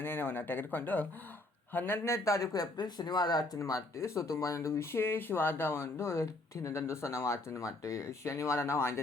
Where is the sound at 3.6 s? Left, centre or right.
Left.